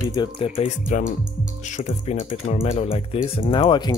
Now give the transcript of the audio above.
The bass drum should have been a bit more mellow like this. And now I can